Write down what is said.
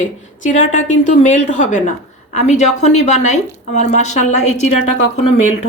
চিরাটা কিন্তু মেল্ট হবে না। আমি যখনই বানাই আমার মাশাআল্লাহ এই চিরাটা কখনো মেল্ট।